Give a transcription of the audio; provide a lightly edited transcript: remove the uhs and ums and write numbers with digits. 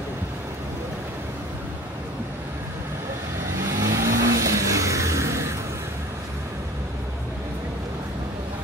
(no speech)